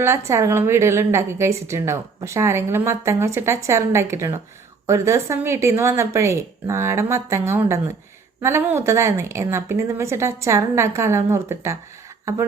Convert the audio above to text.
അച്ചാറുകളും വീടുകളിൽ ഉണ്ടാക്കി കഴിച്ചിട്ടുണ്ടാവും. പക്ഷെ ആരെങ്കിലും മത്തങ്ങ വെച്ചിട്ട് അച്ചാർ ഉണ്ടാക്കിയിട്ടുണ്ടോ? ഒരു ദിവസം വീട്ടിൽ നിന്ന് വന്നപ്പോഴേ നാടൻ മത്തങ്ങ ഉണ്ടെന്ന്, നല്ല മൂത്തതായിരുന്നു. എന്നാൽ പിന്നെ ഇതും വെച്ചിട്ട് അച്ചാർ ഉണ്ടാക്കാമല്ലോ എന്ന് ഓർത്തിട്ടാ. അപ്പോൾ.